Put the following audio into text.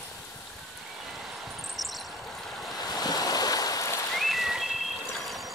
(no speech)